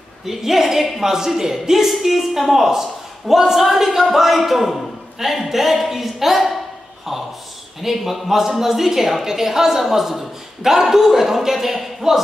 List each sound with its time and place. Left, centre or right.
0.3 s a man's voice: centre